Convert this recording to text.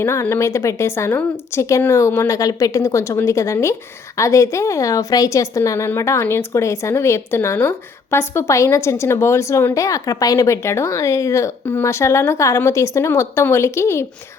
నేను అన్నం అయితే పెట్టేశాను. చికెన్ మొన్న కలిపి పెట్టింది కొంచెం ఉంది కదండి, అదైతే ఫ్రై చేస్తున్నాను అనమాట. ఆనియన్స్ కూడా వేసాను, వేపుతున్నాను. పసుపు పైన చిన్న చిన్న బౌల్స్లో ఉంటే అక్కడ పైన పెట్టాడు. మసాలాను కారము తీస్తుంటే మొత్తం ఒలికి.